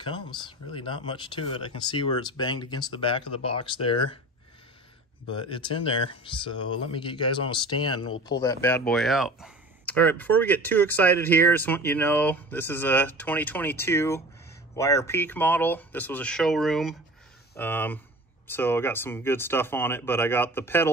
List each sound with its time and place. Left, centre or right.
0.0 s speech: centre
5.4 s speech: centre